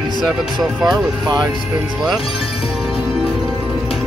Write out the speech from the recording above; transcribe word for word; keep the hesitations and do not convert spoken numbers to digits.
Seven so far with five spins left.